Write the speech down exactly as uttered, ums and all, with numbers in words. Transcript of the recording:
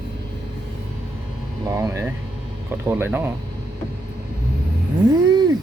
ลองเลย ขอโทษเลยเนาะ